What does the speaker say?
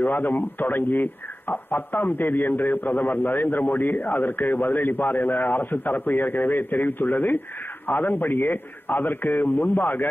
விவாதம் தொடங்கி 10ஆம் தேதியன்று பிரதமர் நரேந்திர மோடி அதற்கு பதிலளிப்பார் என அரசு தரப்பு ஏற்கனவே தெரிவித்துள்ளது. அதன்படியே அதற்கு முன்பாக